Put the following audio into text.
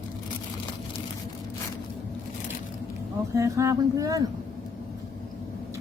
โอเคค่ะเพื่อนๆ